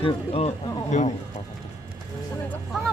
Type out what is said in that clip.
배우님.